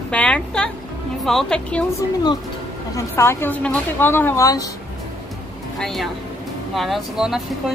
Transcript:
Aperta e volta 15 minutos. A gente fala 15 minutos igual no relógio. Aí, ó. Agora as lonas ficou.